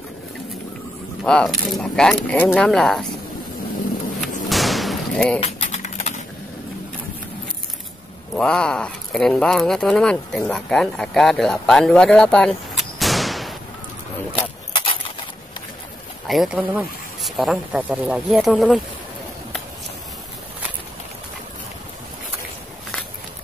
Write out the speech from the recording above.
Wow, tembakan M16. Keren. Wah, keren banget teman-teman. Tembakan AK-828. Mantap. Ayo teman-teman, sekarang kita cari lagi ya teman-teman.